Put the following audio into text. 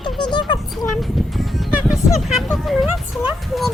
একটু ভিডিও করছিলাম। আকাশের ভাব দেখে মনে হচ্ছিল যে।